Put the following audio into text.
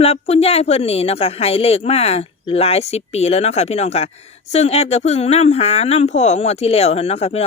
หรับคุณยายเพิ่นนี่เนาะค่ะให้เลขมาหลายสิบปีแล้วเนาะค่ะพี่น้องค่ะ ซึ่งแอดก็เพิ่งนำหานำพ่องวดที่แล้วเนาะค่ะพี่น้อง